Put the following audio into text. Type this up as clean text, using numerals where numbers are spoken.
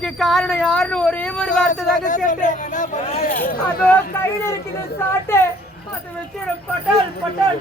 காரணம் யாருன்னு ஒரே ஒரு வார்த்தை தாங்க கேட்டேன். அதோ கையில இருக்குது சாட்டை, அதை வச்சு பட்டால் பட்டால்.